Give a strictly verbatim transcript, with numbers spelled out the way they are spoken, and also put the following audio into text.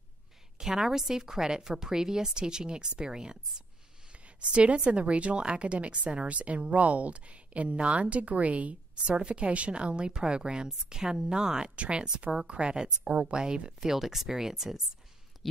Can I receive credit for previous teaching experience? Students in the regional academic centers enrolled in non-degree certification-only programs cannot transfer credits or waive field experiences.